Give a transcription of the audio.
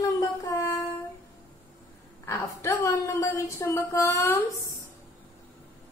Number card. After one number, which number comes?